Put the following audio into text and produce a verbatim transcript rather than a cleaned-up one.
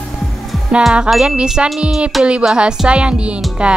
Nah, kalian bisa nih pilih bahasa yang diinginkan.